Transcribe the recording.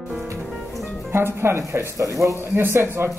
How to plan a case study? Well, in a sense, I've